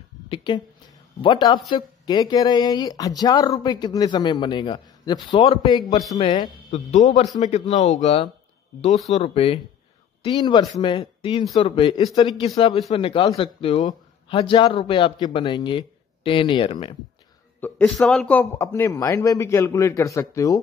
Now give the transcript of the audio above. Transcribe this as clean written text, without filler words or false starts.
ठीक है, बट आपसे क्या कह रहे हैं, ये 1000 रुपए कितने समय में बनेगा। जब 100 रुपए एक वर्ष में है तो 2 वर्ष में कितना होगा, 200 रुपए, 3 वर्ष में 300 रुपए। इस तरीके से आप इसमें निकाल सकते हो, 1000 रुपए आपके बनेंगे 10 ईयर में। तो इस सवाल को आप अपने माइंड में भी कैलकुलेट कर सकते हो।